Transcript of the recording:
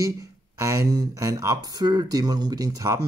Ein Apfel, den man unbedingt haben